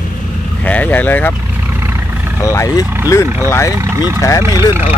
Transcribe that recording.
แผลใหญ่เลยครับ ถลายลื่นถลายมีแผลไม่ลื่นถล